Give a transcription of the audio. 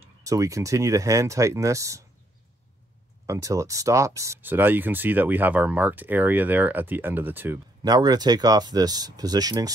So we continue to hand tighten this until it stops. So now you can see that we have our marked area there at the end of the tube. Now we're going to take off this positioning